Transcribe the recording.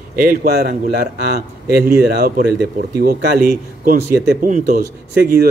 El cuadrangular A es liderado por el Deportivo Cali con 7 puntos, seguido